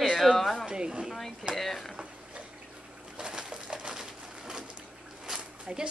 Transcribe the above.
Ew, I don't like it. I guess.